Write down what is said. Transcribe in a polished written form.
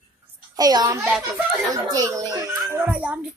Hey y'all, I'm back with Jalen. What are y'all?